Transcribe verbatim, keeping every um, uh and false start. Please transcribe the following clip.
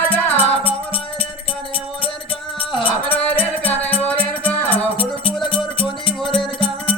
బామరాయ రేణుకానే ఓ రేణుకా. కొడుకుల కోరుకొని ఓ రేణుకా.